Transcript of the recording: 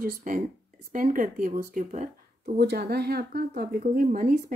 जो स्पेंड करती है वो उसके ऊपर, तो वो ज़्यादा है आपका, तो आप लिखोगे मनी।